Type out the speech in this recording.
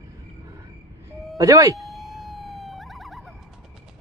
अजय भाई।